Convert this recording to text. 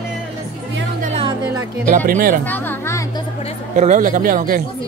Le sirvieron de la que De la primera. Estaba, ajá, entonces por eso. Pero luego le cambiaron, ¿qué?